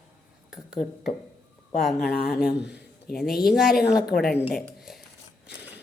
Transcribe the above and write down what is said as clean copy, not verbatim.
ഒക്കെ കിട്ടും വാങ്ങാനും. പിന്നെ നെയ്യും കാര്യങ്ങളൊക്കെ ഇവിടെ ഉണ്ട്.